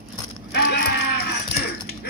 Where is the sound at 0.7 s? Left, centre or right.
Left.